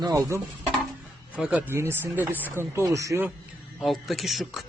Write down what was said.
Aldım. Fakat yenisinde bir sıkıntı oluşuyor. Alttaki şu.